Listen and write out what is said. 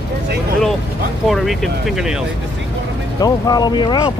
With little Puerto Rican fingernails. Don't follow me around.